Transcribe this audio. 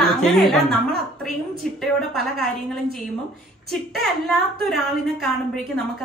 അങ്ങനെയല്ല, നമ്മൾ അത്രയും ചിട്ടയോടെ പല കാര്യങ്ങളും ചെയ്യുമ്പോൾ ചിട്ടയല്ലാത്ത ഒരാളിനെ കാണുമ്പോഴേക്കും നമുക്ക്.